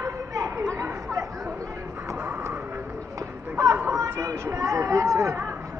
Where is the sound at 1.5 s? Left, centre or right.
Right.